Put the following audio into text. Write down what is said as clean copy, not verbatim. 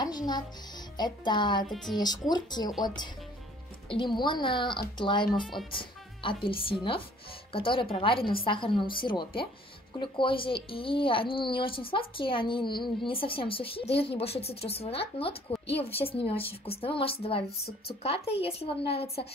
Оранженад — это такие шкурки от лимона, от лаймов, от апельсинов, которые проварены в сахарном сиропе, в глюкозе, и они не очень сладкие, они не совсем сухие, дают небольшую цитрусовую нотку, и вообще с ними очень вкусно. Вы можете добавить цукаты, если вам нравится.